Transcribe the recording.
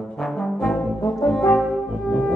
(no speech)